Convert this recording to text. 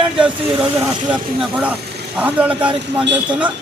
చేస్తూ ఈరోజు రాష్ట్ర వ్యాప్తంగా కూడా ఆందోళన కార్యక్రమాలు చేస్తున్నా.